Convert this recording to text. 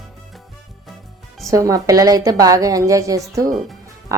So మా పిల్లలైతే బాగా ఎంజాయ్ చేస్తూ.